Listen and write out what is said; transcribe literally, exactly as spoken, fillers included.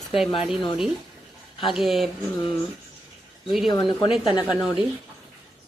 Subscribe ಮಾಡಿ ನೋಡಿ. ಹಾಗೆ ವಿಡಿಯೋವನ್ನು ಕೊನೆ ತನಕ ನೋಡಿ.